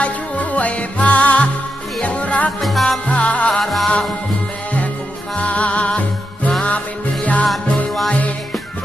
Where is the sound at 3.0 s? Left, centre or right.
Left.